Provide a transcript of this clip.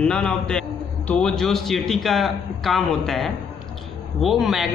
None of the. तो जो सीटी का काम होता है वो।